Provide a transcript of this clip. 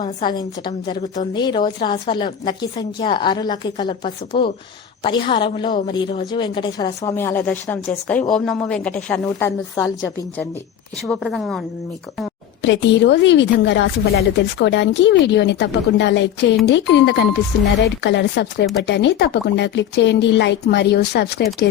కొనసాగించడం జరుగుతుంది. ఈ రోజు రాశిఫలం లక్కీ సంఖ్య 6, లక్కీ కలర్ పసుపు. పరిహారంలో మరి ఈ రోజు వెంకటేశ్వర స్వామి ఆలయ దర్శనం చేసుకొని ఓం నమో వెంకటేశ్వర 108 సార్లు జపించండి. శుభప్రదంగా ఉంటుంది మీకు. ప్రతిరోజు ఈ విధంగా రాశి ఫలాలు తెలుసుకోవడానికి వీడియోని తప్పకుండా లైక్ చేయండి. క్రింద కనిపిస్తున్న red colour subscribe బటన్ని తప్పకుండా క్లిక్ చేయండి. లైక్ మరియు సబ్స్క్రైబ్.